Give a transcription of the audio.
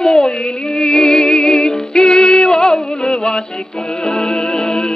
思いに日は麗しく。